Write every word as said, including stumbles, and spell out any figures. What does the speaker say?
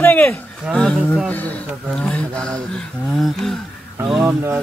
देंगे।